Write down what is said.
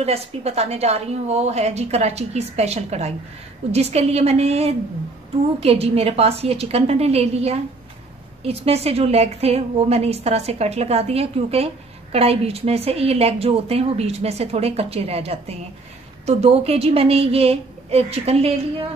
Recipe बताने जा रही हूँ वो है जी कराची की स्पेशल कढ़ाई, जिसके लिए मैंने 2 kg मेरे पास ये चिकन मैंने ले लिया है। इसमें से जो लेग थे वो मैंने इस तरह से कट लगा दिया, क्योंकि कढ़ाई बीच में से ये लेग जो होते हैं वो बीच में से थोड़े कच्चे रह जाते हैं। तो 2 kg मैंने ये चिकन ले लिया।